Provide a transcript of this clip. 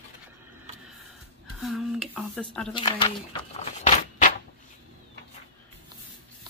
Get all this out of the way.